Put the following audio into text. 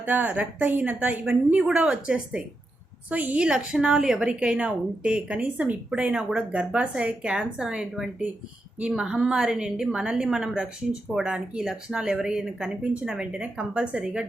రక్తహీనత ఇవన్నీ కూడా వచ్చేస్తాయి. సో ఈ లక్షణాలు ఎవరికైనా ఉంటే కనీసం ఇప్పుడైనా కూడా గర్భాశయ క్యాన్సర్ అనేటువంటి ఈ మహమ్మారి నుండి మనల్ని మనం రక్షించుకోవడానికి ఈ లక్షణాలు ఎవరైనా కనిపించిన వెంటనే కంపల్సరీగా.